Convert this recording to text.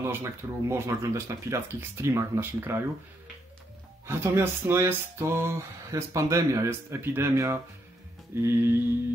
Nożna, którą można oglądać na pirackich streamach w naszym kraju. Natomiast no jest pandemia, jest epidemia i